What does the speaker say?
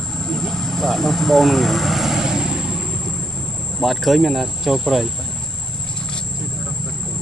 បាទនៅត្បូងហ្នឹងបើអត់ឃើញមានតែចូលព្រៃ។